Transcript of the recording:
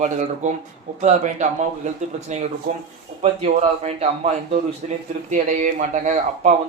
இருக்கும். 30வது பாயிண்ட் அம்மாவுக்கு ஹெல்த் பிரச்சனைகள் இருக்கும். 31வது பாயிண்ட் அம்மா எந்த ஒரு விஷயத்துலையும் திருப்தி அடையவே மாட்டாங்க. அப்பா வந்து.